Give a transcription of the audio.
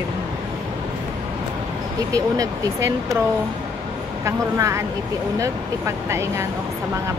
Iti uneg ti sentro, kangrunaan iti uneg ti pagtaengan o sa mga.